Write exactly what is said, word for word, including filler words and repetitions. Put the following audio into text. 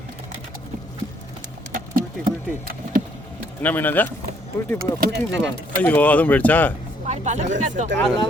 குருட்டி குருட்டி. என்ன மீன் அது? குருட்டி குருட்டின்னு சொல்லுவாங்க. ஐயோ, அதுவும் போயிடுச்சா?